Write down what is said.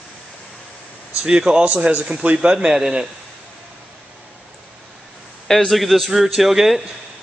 This vehicle also has a complete bed mat in it. As look at this rear tailgate.